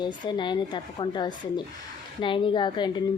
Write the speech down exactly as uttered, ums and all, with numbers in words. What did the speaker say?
చేస్తే నయని తప్పకుండా వస్తుంది. నయని గాక ఇంటి నుంచి.